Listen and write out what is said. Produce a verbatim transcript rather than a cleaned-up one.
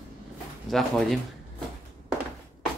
Заходим.